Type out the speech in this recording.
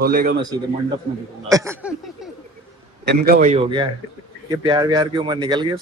बोलेगा मैं सीधे मंडप में दिखूंगा। इनका वही हो गया है कि प्यार व्यार की उम्र निकल गई।